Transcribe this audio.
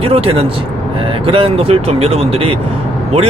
어디로 되는지, 그런 것을 좀 여러분들이 머리.